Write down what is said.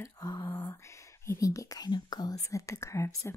At all. I think it kind of goes with the curves of